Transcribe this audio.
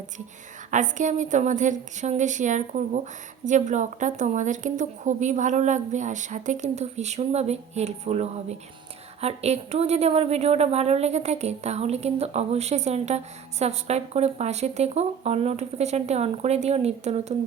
আজকে আমি তোমাদের সঙ্গে শেয়ার করব যে ব্লগটা তোমাদের কিন্তু খুবই ভালো লাগবে আর সাথে কিন্তু ভীষণভাবে হেল্পফুলও হবে। আর একটুও যদি আমার ভিডিওটা ভালো লেগে থাকে তাহলে কিন্তু অবশ্যই চ্যানেলটা সাবস্ক্রাইব করে পাশে থেকো, অল নোটিফিকেশানটি অন করে দিও নিত্য নতুন।